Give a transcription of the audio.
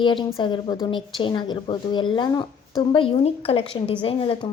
Earrings ಆಗಿರ್ಬೋದು, neck chain ಆಗಿರ್ಬೋದು, ಎಲ್ಲನೂ ತುಂಬ unique collection. Design ಎಲ್ಲ ತುಂಬ.